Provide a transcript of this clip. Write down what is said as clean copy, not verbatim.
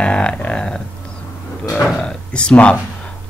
small.